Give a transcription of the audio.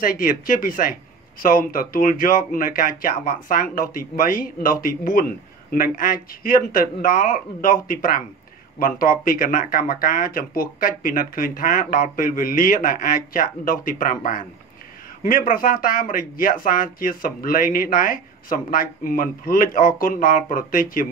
ៗទៀត ជាពិសេសសូមទទួលយកនៅការចាក់វ៉ាក់សាំងដូសទី3 ដូសទី4 និងអាចឈានទៅដល់ដូសទី5 បន្ទាប់ពីគណៈកម្មការចំពោះកិច្ចពិនិត្យឃើញថាដល់ពេលវេលាដែលអាចចាក់ដូសទី5បាន។ មានប្រសាសន៍តាមរយៈសារជាសម្លេងនេះដែរ សម្ដេចមិនភ្លេចអរគុណដល់ប្រទេសជា